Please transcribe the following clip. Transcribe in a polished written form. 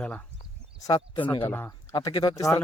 7 ton निघाला. आता किती? तिसरा.